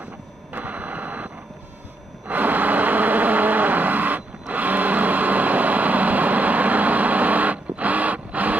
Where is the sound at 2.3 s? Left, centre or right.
Right.